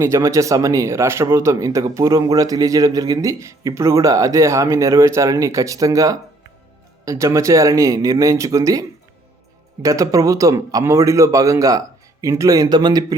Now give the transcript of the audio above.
జమ చేస్తామని రాష్ట్ర ప్రభుత్వం ఇంతకు పూర్వం కూడా తెలియజేయడం జరిగింది. ఇప్పుడు కూడా అదే హామీ నెరవేర్చాలని ఖచ్చితంగా జమ చేయాలని నిర్ణయించుకుంది. గత ప్రభుత్వం అమ్మఒడిలో భాగంగా ఇంట్లో ఎంతమంది